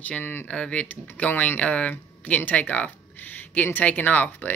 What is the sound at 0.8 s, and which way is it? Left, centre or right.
Speech, left.